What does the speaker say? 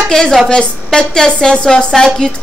Case of expected sensor circuit.